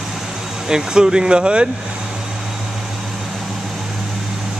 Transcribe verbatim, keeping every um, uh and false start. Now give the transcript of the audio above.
including the hood.